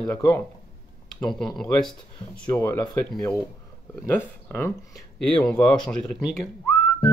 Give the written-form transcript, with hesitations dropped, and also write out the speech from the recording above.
D'accord? Donc on reste sur la frette numéro 9, hein, et on va changer de rythmique.